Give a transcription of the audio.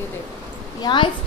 देखो यहाँ।